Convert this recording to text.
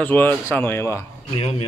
说啥东西吧？没有没有。